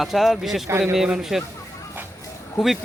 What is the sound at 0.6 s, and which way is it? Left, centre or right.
Speech, right.